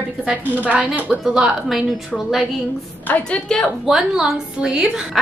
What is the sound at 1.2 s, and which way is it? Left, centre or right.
Speech, centre.